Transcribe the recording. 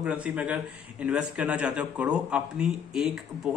Currency में अगर invest करना चाहते हो करो, अपनी एक बहुत।